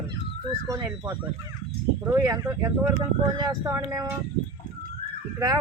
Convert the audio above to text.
చూసుకొని వెళ్ళిపోతారు. ఇప్పుడు ఎంతవరకు ఫోన్ చేస్తామండి మేము? ఇక్కడ.